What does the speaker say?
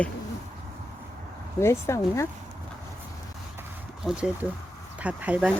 왜 싸우냐? 어제도 다 밟아.